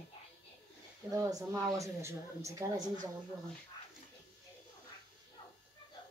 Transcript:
كده بقى سماعة وصلت يا شباب، امسكها لها يا سيدي.